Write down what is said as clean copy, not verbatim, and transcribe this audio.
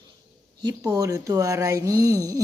ฮิปโปหรือตัวอะไรนี่